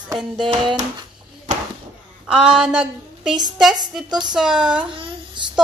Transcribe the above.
And then, nag-taste test dito sa store.